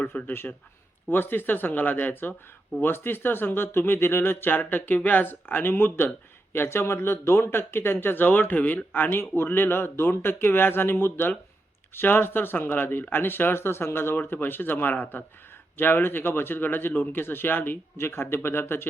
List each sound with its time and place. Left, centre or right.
0.0 s speech: left